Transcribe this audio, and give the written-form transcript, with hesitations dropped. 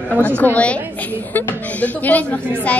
מה קורה? יונית מכניסה.